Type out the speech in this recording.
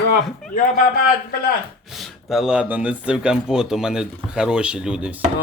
Йоба мать, блядь. Та ладно, не з цим компот, у мене хороші люди всі.